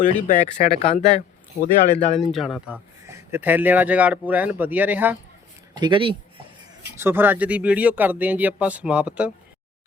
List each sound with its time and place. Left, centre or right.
0.3 s speech: left
2.3 s speech: centre
5.7 s speech: centre
6.9 s speech: centre